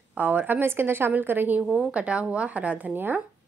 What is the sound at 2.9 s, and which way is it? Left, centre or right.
Speech, right.